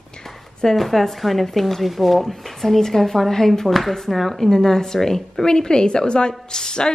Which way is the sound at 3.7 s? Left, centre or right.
Centre.